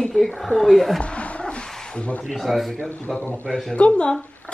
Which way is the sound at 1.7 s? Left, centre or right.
Centre.